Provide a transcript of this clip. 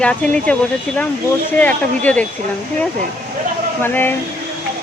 গাছের নিচে বসেছিলাম, বসে একটা ভিডিও দেখছিলাম, ঠিক আছে, মানে।